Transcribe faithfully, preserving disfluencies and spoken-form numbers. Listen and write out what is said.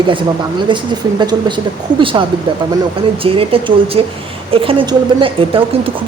গেছে বা বাংলাদেশে যে ফিল্মটা চলবে সেটা খুবই স্বাভাবিক ব্যাপার। মানে ওখানে যে রেটে চলছে এখানে চলবে না, এটাও কিন্তু খুব।